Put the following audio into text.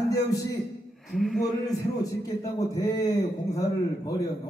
난데없이 궁궐을 새로 짓겠다고 대공사를 벌여.